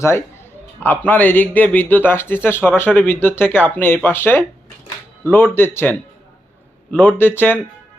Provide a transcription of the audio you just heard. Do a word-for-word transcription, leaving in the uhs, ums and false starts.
বোঝাই। আপনার এদিক দিয়ে বিদ্যুৎ আসতেছে, সরাসরি বিদ্যুৎ থেকে আপনি এই পাশে লোড দিচ্ছেন, লোড দিচ্ছেন।